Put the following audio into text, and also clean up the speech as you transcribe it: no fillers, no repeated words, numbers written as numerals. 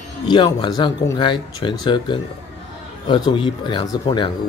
1号晚上公开全车跟2中1两只碰两个。